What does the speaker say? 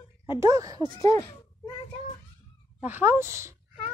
A dog? What's there? A house?